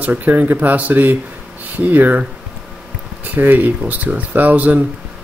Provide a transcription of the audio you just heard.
Our carrying capacity here, K equals to 1,000.